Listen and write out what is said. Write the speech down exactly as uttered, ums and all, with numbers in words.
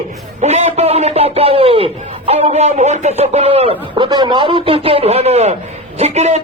पुढे पाऊल टाकावे. अवघा मुहूर्त सकून हृदय मारुतीचे ध्यान जिकडे.